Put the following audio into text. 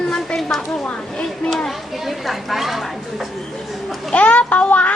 มันเป็นปลาสวายเอ๊ะไม่ใช่ รีบสั่งปลาสวายซูชิ เอ๊ะปลาวา